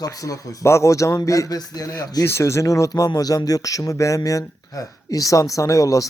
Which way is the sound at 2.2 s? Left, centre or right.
Left.